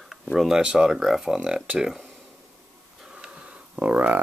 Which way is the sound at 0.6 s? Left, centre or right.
Centre.